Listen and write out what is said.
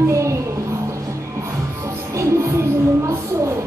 そしてグセうまそう。